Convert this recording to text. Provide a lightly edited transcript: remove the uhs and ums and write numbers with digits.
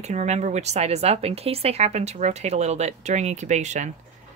Can remember which side is up in case they happen to rotate a little bit during incubation.